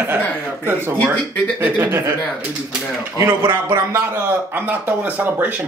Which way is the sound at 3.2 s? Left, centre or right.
Right.